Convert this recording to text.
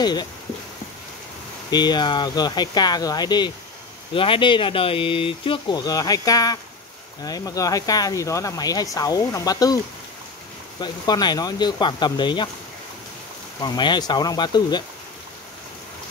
Đấy. Thì G2K, G2D. G2D là đời trước của G2K. Đấy, mà G2K thì nó là máy 26 nòng 34. Vậy cái con này nó như khoảng tầm đấy nhá. Khoảng máy 26 nòng 34 đấy.